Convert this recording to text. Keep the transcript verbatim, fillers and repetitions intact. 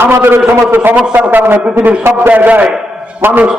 আমাদের ওই সমস্ত সমস্যার কারণে পৃথিবীর সব জায়গায় মানুষ।